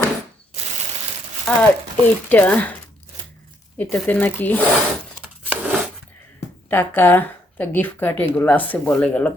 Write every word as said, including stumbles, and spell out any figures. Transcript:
আর এইটা, এটাতে নাকি টাকা, তা গিফট কার্ড এগুলো আছে বলে গেল।